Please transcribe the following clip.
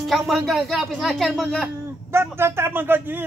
Quer manga, quer pensar que é manga. Dá manga de.